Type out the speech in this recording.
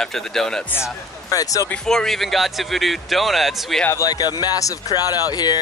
After the donuts. Yeah. All right, so before we even got to Voodoo Donuts, we have like a massive crowd out here.